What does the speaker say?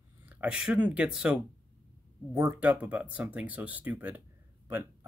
I shouldn't get so worked up about something so stupid, but